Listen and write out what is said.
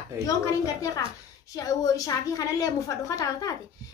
Yoon kan hin gartee kaa shaafii kanallee mufadhu kataa taate.